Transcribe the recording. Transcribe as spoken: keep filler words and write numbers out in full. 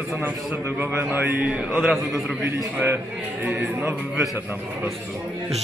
Co nam przyszedł do głowy, no i od razu go zrobiliśmy i no wyszedł nam po prostu.